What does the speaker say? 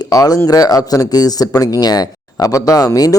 ஆளுங்கிற ஆப்ஷனுக்கு செட் பண்ணிக்கோங்க. அப்போ தான் மீண்டும்.